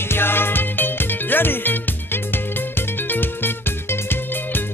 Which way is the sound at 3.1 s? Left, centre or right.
Left.